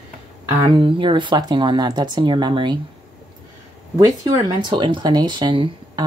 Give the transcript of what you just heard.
You're reflecting on that. That's in your memory. With your mental inclination,